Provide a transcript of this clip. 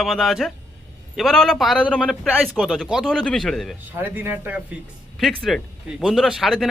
বাঁধা আছে। এবারে হলো পায়রা দুটো মানে প্রাইস কত আছে, কত হলে তুমি ছেড়ে দেবে? 3500 টাকা fix. Fix rate. Fixed. বন্ধুরা, 3.5।